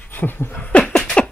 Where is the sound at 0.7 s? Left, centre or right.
Left.